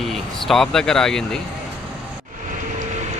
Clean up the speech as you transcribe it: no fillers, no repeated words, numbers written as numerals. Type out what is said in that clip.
Stop దగ్గర ఆగింది.